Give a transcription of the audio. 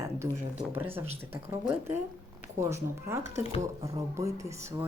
Дуже добре завжди так робити. Кожну практику робити свою.